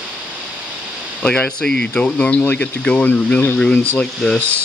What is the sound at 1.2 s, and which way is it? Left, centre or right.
Speech, centre.